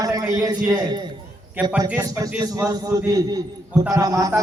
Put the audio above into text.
માટે કહીએ છીએ કે 25-25 વર્ષ સુધી પોતાના માતા.